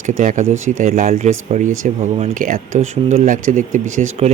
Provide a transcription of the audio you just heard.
আজকে তো একাদশী, তাই লাল ড্রেস পরিয়েছে ভগবানকে। এত সুন্দর লাগছে দেখতে, বিশেষ করে।